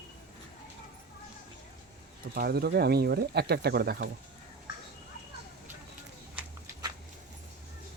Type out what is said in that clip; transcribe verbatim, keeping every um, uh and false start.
তো পায়রা দুটোকে আমি এবারে একটা একটা করে দেখাবো।